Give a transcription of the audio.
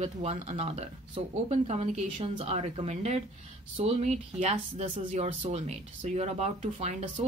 With one another. So open communications are recommended. Soulmate, yes, this is your soulmate. So you're about to find a soulmate.